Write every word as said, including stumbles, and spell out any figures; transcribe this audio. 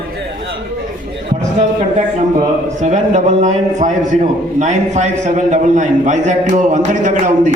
Personal contact number seven double nine five zero nine five seven double nine. వైజాగ్లో అందరి దగ్గర ఉంది.